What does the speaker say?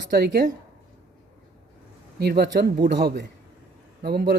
তারিখে নির্বাচন ভোট হবে, নভেম্বরের।